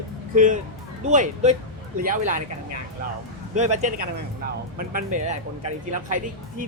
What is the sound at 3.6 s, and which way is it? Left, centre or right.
A man's voice, centre.